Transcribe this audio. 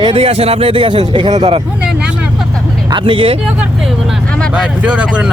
এদিকে আসেন, আপনি এদিকে আসেন, এখানে দাঁড়ান। আপনি কি? আমার ভিডিওটা করেন।